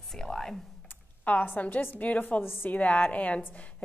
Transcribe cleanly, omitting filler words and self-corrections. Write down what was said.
CLI. Awesome. Just beautiful to see that. And